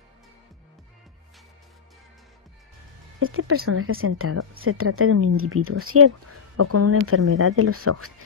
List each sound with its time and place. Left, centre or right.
3.2 s speech: right